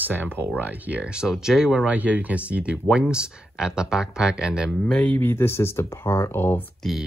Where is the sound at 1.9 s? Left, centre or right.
Right.